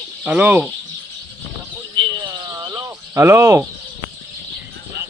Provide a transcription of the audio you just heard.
Hello. Hello.